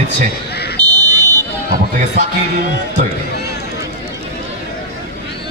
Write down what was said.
দিচ্ছে। অপরদিকে সাকিব তৈরি।